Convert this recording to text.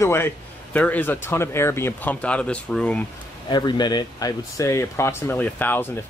Either way, there is a ton of air being pumped out of this room every minute. I would say approximately 1,000, if